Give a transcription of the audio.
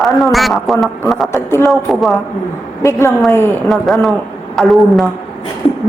Ano lang ako, nakatagtilaw ko ba? Biglang may nag-ano, aluna.